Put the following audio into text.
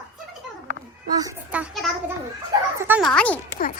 와, 진짜. 야, 나도 그 정도. 잠깐만, 아니, 잠깐만.